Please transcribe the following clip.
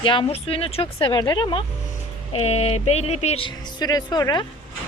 Yağmur suyunu çok severler ama belli bir süre sonra.